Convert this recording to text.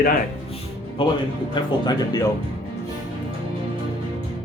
ได้ เพราะว่าเป็นแค่โฟกัสอย่างเดียว